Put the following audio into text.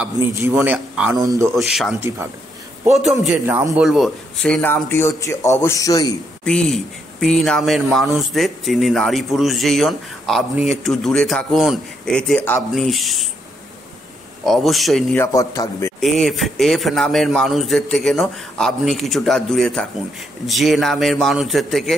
আপনি জীবনে আনন্দ ও শান্তি পাবেন। প্রথম যে নাম বলবো সেই নামটি হচ্ছে অবশ্যই পি। পি নামের মানুষদের, তিনি নারী পুরুষ যেই হন, আপনি একটু দূরে থাকুন, এতে আপনি অবশ্যই নিরাপদ থাকবে। এফ, এফ নামের মানুষদের থেকে আপনি কিছুটা দূরে থাকুন। জে নামের মানুষদের থেকে।